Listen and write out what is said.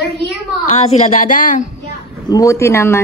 They're here, Mom. Ah, sila Dada. Yeah. Buti naman.